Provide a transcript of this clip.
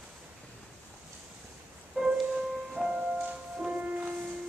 (no speech)